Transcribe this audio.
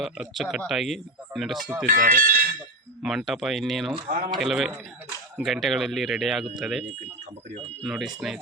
ಅಚ್ಚುಕಟ್ಟಾಗಿ ನಡೆಸುತ್ತಿದ್ದಾರೆ. ಮಂಟಪ ಇನ್ನೇನು ಕೆಲವೇ ಗಂಟೆಗಳಲ್ಲಿ ರೆಡಿಯಾಗುತ್ತದೆ ನೋಡಿ ಸ್ನೇಹಿತರೆ.